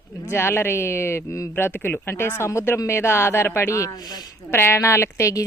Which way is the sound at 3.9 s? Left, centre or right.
Left.